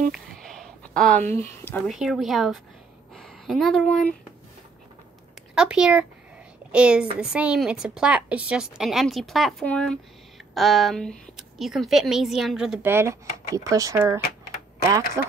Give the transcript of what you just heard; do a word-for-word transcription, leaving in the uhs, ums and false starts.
Um, over here we have another one. Up here is the same. It's a plat. It's just an empty platform. Um, you can fit Maisie under the bed if you push her back the